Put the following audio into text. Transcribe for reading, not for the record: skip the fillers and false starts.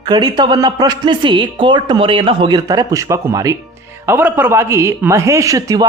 ಕಡಿತವನ್ನ ಪ್ರಶ್ನಿಸಿ ಕೋರ್ಟ್ ಮೊರೆಯನ್ನ ಹೋಗಿರ್ತಾರೆ ಪುಷ್ಪಕುಮಾರಿ. ಅವರ ಪರವಾಗಿ ಮಹೇಶ್.